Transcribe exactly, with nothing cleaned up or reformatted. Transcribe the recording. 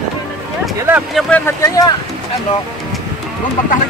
Yalah, penyampaian hadiahnya anu, belum patah lagi.